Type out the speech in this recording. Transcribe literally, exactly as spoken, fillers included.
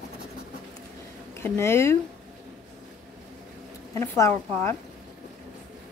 Canoe and a flower pot.